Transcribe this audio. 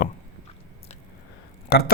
கர்த்தர்.